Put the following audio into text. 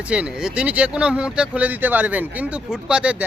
তিনি যে কোনো মুহূর্তে খুলে দিতে পারবেন, কিন্তু ফুটপাতে।